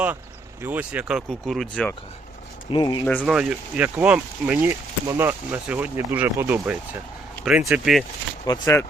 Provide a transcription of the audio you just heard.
І ось яка кукурудзяка. Ну, не знаю, як вам, мені вона на сьогодні дуже подобається. В принципі, оце.